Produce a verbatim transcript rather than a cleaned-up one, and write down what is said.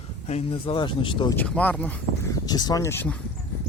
І незалежно чи то чи хмарно, чи сонячно.